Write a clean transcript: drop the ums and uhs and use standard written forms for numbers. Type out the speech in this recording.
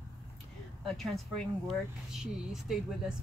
Transferring work. She stayed with us.